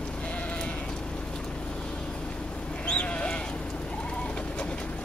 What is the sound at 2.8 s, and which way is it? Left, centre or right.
Sheep, left.